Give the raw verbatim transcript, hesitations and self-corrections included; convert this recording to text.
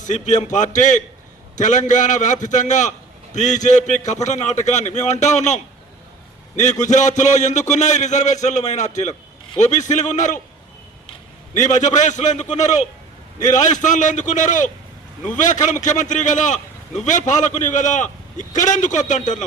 CPM party Telangana వ్యాప్తంగా BJP కపట నాటకాన్ని మేము అంటా ఉన్నాం. నీ గుజరాత్లో ఎందుకున్నాయి రిజర్వేషన్లు మైనార్టీలకు? ఓబీసీలకు ఉన్నారు. నీ మధ్యప్రదేశ్లో ఎందుకున్నారు? నీ రాజస్థాన్లో ఎందుకున్నారు? నువ్వే అక్కడ ముఖ్యమంత్రి కదా, నువ్వే పాలకునివి కదా, ఇక్కడెందుకు వద్దంటున్నావు?